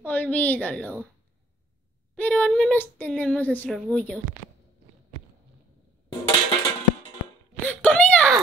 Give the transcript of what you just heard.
Olvídalo. Pero al menos tenemos nuestro orgullo. ¡Comida!